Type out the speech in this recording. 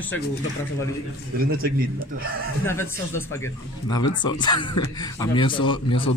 Szczegół dopracowaliśmy. Ryneczek Lidla. Nawet sos do spaghetti. Nawet sos. A mięso.